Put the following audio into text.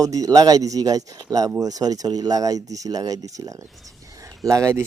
লাগাই দিছি guys, sorry sorry, লাগাই দিছি, লাগাই দিছি, লাগাই দিছি, লাগাই দিছি।